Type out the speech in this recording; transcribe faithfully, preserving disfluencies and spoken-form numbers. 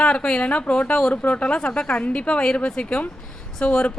இருக்கும். இல்லைன்னா புரோட்டா ஒரு புரோட்டாலாம் சாப்பிட்டா கண்டிப்பாக வயிறு பசிக்கும். ஸோ ஒரு.